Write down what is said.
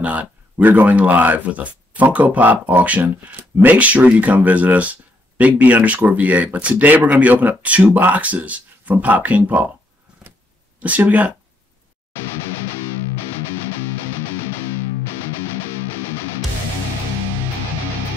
Not. We're going live with a Funko Pop auction. Make sure you come visit us, BigB_VA. But today we're going to be opening up two boxes from Pop King Paul. Let's see what we got.